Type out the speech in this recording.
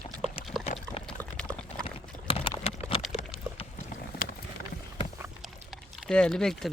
Değerli